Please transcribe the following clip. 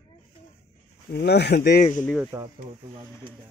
ना देख लियो चाचो तो बात।